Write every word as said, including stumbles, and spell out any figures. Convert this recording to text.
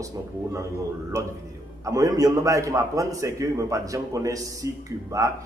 Pou nan yon lòt videyo. A mwen menm, yon nan bagay ki m aprann, se ke mwen pa janm konnen si Cuba.